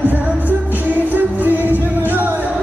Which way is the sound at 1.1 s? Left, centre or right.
Right.